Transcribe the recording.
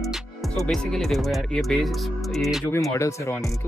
so basically देखो यार, ये जो भी मॉडल्स है रॉनिन के,